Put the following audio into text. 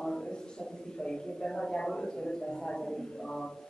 Az összstatisztikai képben nagyjából 50-50% a